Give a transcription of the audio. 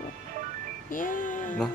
เย้ เนาะ